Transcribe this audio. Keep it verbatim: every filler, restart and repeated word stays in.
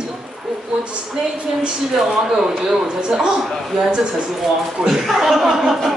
我我那一天吃的碗粿，我觉得我才是哦，原来这才是碗粿。